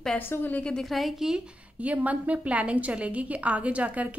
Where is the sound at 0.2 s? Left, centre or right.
Left.